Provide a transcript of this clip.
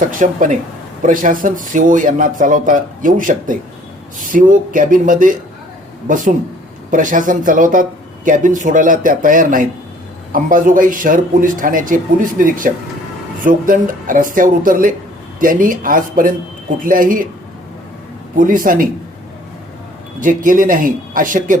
सक्षमपणे प्रशासन सीओ यांना चालवता येऊ शकते. सीओ कॅबिनमध्ये बसून प्रशासन चालवतात, कॅबिन सोडायला त्या तयार नाहीत. अंबाजोगाई शहर पोलीस ठाण्याचे पोलीस निरीक्षक जोगदंड रस्त्यावर उतरले. त्यांनी आजपर्यंत कुठल्याही पोलिसांनी जे केले नाही, अशक्य.